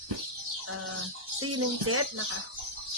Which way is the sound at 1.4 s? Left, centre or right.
Right.